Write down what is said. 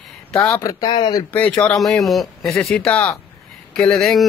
Está apretada del pecho ahora mismo. Necesita que le den.